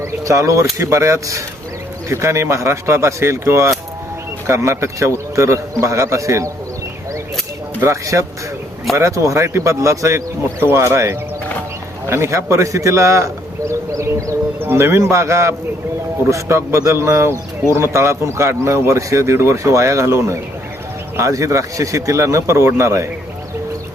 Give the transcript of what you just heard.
चालू वर्षी बऱ्याच ठिकाणी महाराष्ट्रात असेल किंवा कर्नाटकच्या उत्तर भागात असेल, द्राक्षात बऱ्याच व्हरायटी बदलाचं एक मोठं वार आहे आणि ह्या परिस्थितीला नवीन बागा रुस्टॉक बदलणं, पूर्ण तळातून काढणं, वर्ष दीड वर्ष वाया घालवणं आज ही द्राक्ष शेतीला न परवडणार आहे.